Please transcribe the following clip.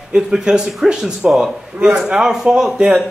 It's because the Christians' fault. Right. It's our fault that